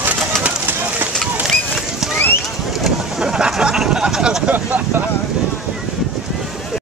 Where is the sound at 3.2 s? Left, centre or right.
Centre.